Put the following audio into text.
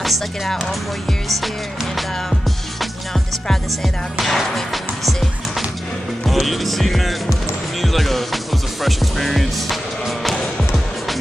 I stuck it out all 4 years here, and you know, I'm just proud to say that I'll be graduating from UDC. UDC means like it was a fresh experience.